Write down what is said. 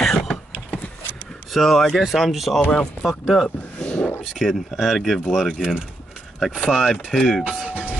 So I guess I'm just all around fucked up. Just kidding. I had to give blood again. Like 5 tubes.